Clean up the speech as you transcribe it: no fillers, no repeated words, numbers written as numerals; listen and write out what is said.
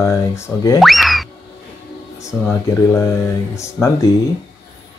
Oke? Semakin rileks. Nanti.